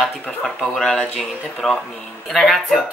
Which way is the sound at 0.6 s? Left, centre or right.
Centre.